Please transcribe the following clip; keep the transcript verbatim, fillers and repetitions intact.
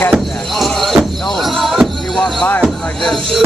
Catch that. No, you walk by it like this.